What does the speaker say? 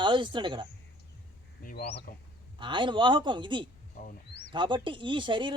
ఆలోచిస్తున్నాడు ఇక్కడ. మీ వాహకం. ఆయన వాహకం ఇది. అవును. కాబట్టి ఈ శరీరం.